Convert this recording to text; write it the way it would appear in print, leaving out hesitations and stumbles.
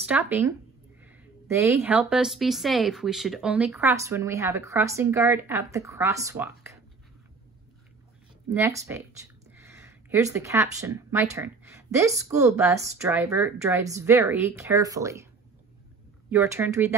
Stopping. They help us be safe. We should only cross when we have a crossing guard at the crosswalk. Next page. Here's the caption. My turn. This school bus driver drives very carefully. Your turn to read that.